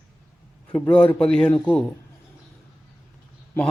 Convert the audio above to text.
ఫిబ్రవరి 15కు.